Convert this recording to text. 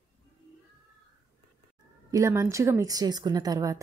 ఇలా మంచిగా మిక్స్ చేసుకున్న తర్వాత